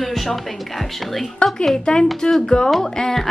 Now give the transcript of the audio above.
Shopping actually. Okay, time to go, and